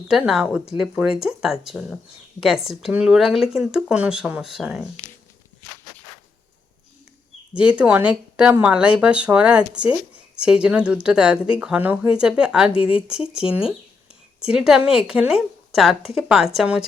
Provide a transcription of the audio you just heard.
না উতলে পড়ে যায় তার জন্য। গ্যাসের ফ্লেম লো রাখলে কিন্তু কোনো সমস্যা নেই। যেহেতু অনেকটা মালাই বা সরা আছে সেই জন্য দুধটা তাড়াতাড়ি ঘন হয়ে যাবে। আর দিয়ে দিচ্ছি চিনি। চিনিটা আমি এখানে 4 থেকে 5 চামচ।